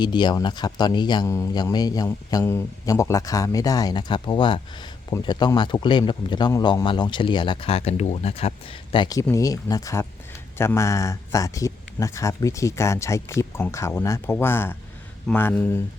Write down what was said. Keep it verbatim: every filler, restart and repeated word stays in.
เดียวนะครับ ตอนนี้ยังยังไม่ยังยังยังบอกราคาไม่ได้นะครับ เพราะว่าผมจะต้องมาทุกเล่มแล้วผมจะต้องลองมาลองเฉลี่ยราคากันดูนะครับ แต่คลิปนี้นะครับจะมาสาธิตนะครับ วิธีการใช้คลิปของเขานะ เพราะว่า มัน